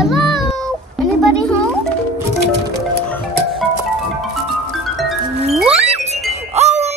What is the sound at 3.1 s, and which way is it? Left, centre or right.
Music, centre.